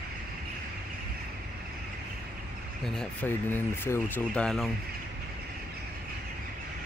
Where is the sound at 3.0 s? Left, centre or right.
Centre.